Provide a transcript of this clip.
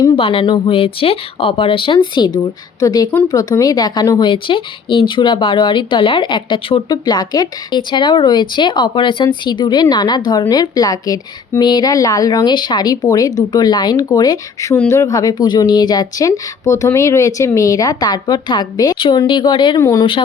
বানানো হয়েছে অপারেশন সিঁদুর। তো দেখুন, প্রথমেই দেখানো হয়েছে ইনছুড়া বারোয়ারিতলার একটা ছোট্ট প্লাকেট। এছাড়াও রয়েছে অপারেশন সিঁদুরের নানা ধরনের প্লাকেট। মেয়েরা লাল রঙের শাড়ি পরে দুটো লাইন করে সুন্দরভাবে পুজো নিয়ে যাচ্ছেন। প্রথমেই রয়েছে মেয়েরা, তারপর থাকবে চণ্ডীগড়ের মনসা।